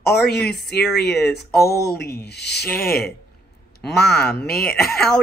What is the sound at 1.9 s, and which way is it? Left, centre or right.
Speech, left.